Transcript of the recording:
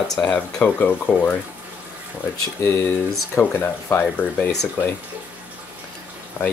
I have Cococoir, which is coconut fiber basically. I